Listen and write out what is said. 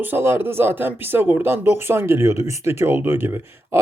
Olsalardı zaten Pisagor'dan 90 geliyordu üstteki olduğu gibi.